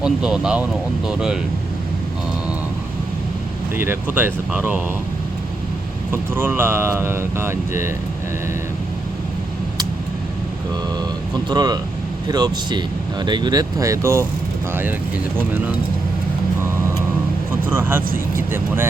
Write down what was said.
온도 나오는 온도를 여기 레코더에서 바로 컨트롤러가 이제 그 컨트롤 필요 없이 regulator에도 다 이렇게 이제 보면은 컨트롤 할 수 있기 때문에.